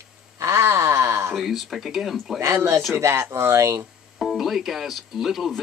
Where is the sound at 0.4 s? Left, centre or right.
Right.